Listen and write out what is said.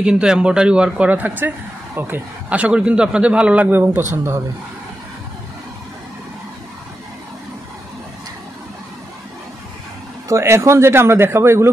কিন্তু embroidery work করা থাকছে। ওকে, আশা করি কিন্তু আপনাদের ভালো লাগবে এবং পছন্দ হবে। তো এখন যেটা আমরা দেখাবো এগুলো